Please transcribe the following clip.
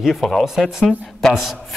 Hier voraussetzen, dass